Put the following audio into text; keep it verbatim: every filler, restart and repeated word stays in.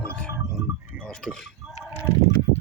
Evet, artık.